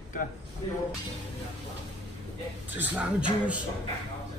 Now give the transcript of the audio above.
Der. Til slangejuice.